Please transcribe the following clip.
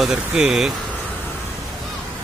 அதற்கு.